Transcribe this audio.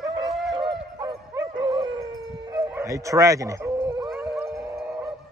They tracking him.